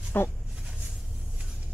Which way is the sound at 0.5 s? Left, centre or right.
Centre.